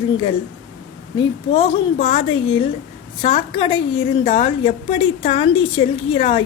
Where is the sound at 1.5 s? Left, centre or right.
Centre.